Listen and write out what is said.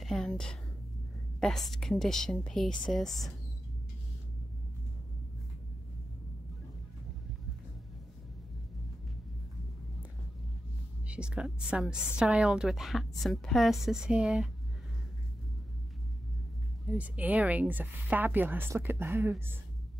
And best condition pieces. She's got some styled with hats and purses here. Those earrings are fabulous. Look at those.